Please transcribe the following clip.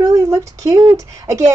Really looked cute. Again,